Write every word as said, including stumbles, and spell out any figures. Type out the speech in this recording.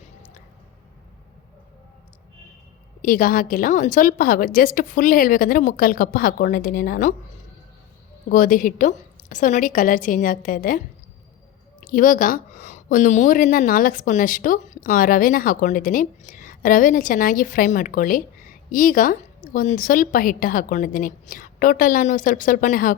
ಈಗ ಹಾಕಿಲ್ಲ, ಒಂದು ಸ್ವಲ್ಪ ಹಾಕೋ, ಜಸ್ಟ್ ಫುಲ್ ಹೇಳಬೇಕಂದ್ರೆ ಮುಕ್ಕಾಲು ಕಪ್ ಹಾಕ್ಕೊಂಡಿದ್ದೀನಿ ನಾನು ಗೋಧಿ ಹಿಟ್ಟು. ಸೊ ನೋಡಿ, ಕಲರ್ ಚೇಂಜ್ ಆಗ್ತಾಯಿದೆ. ಇವಾಗ ಒಂದು ಮೂರರಿಂದ ನಾಲ್ಕು ಸ್ಪೂನಷ್ಟು ರವೆನ ಹಾಕ್ಕೊಂಡಿದ್ದೀನಿ. ರವೆನ ಚೆನ್ನಾಗಿ ಫ್ರೈ ಮಾಡ್ಕೊಳ್ಳಿ. ಈಗ ಒಂದು ಸ್ವಲ್ಪ ಹಿಟ್ಟು ಹಾಕ್ಕೊಂಡಿದ್ದೀನಿ. ಟೋಟಲ್ ನಾನು ಸ್ವಲ್ಪ ಸ್ವಲ್ಪನೇ ಹಾಕಿ.